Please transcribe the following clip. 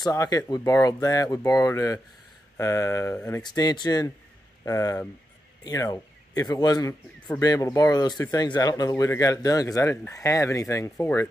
Socket. We borrowed that. We borrowed an extension. You know, if it wasn't for being able to borrow those two things, I don't know that we'd have got it done because I didn't have anything for it.